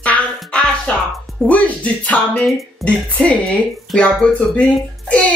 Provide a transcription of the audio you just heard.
and Asha, which determine the thing we are going to be in.